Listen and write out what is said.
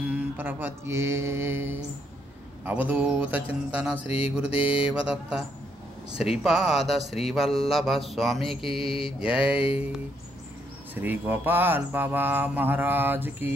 ప్రపద్యే. అవధూత చింతన శ్రీ గురుదేవదత్త శ్రీపాద శ్రీవల్లభ స్వామికి జై. శ్రీ గోపాల్ బాబా మహారాజ్ की.